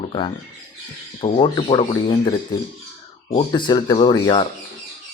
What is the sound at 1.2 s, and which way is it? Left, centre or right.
Speech, left.